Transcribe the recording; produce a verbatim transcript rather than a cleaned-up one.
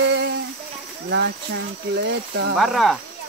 La chancleta. Barra.